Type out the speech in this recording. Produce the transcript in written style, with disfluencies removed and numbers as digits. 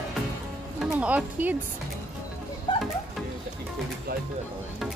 Ang mga orchids.